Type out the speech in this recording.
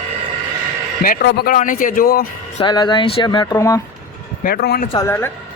Metro પકડવાની છે. જુઓ, સાયલા જાય છે મેટ્રોમાં. મેટ્રોમાં નથી ચાલે એટલે.